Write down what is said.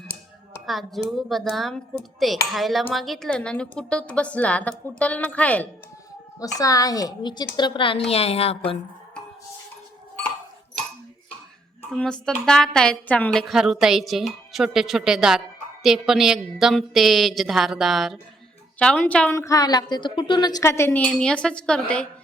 काजू बदाम कुटते, खायला मागितलं ना आणि कुटत बसला. आता कुटल ना खायल असं आहे. विचित्र प्राणी आहे हा पण. मस्त दात आहेत चांगले खारुताईचे, छोटे छोटे दात, ते पण एकदम तेज धारदार. चावून चावून खायला लागते, तर कुठूनच खाते नेहमी, असंच करते.